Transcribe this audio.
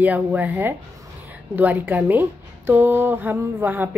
दिया हुआ है द्वारिका में, तो हम वहाँ पे।